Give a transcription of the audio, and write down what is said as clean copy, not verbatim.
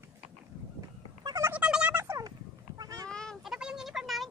Saan ko makita ang bayabas ron? Ayan. Ito po yung uniform namin.